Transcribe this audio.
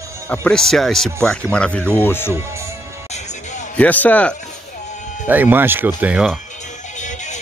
Apreciar esse parque maravilhoso. E essa é a imagem que eu tenho, ó.